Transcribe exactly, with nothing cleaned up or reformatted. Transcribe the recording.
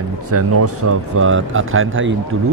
It's uh, north of uh, Atlanta in Duluth.